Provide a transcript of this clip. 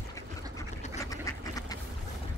(no speech)